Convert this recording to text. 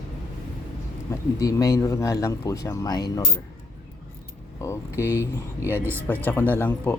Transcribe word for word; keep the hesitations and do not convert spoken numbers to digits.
Hindi, minor nga lang po siya, minor. Okay, i-dispatch ko na lang po.